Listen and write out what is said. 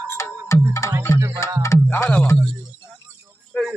யார் அவ?